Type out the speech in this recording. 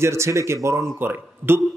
ছেলেকে বরণ করে, দুধ।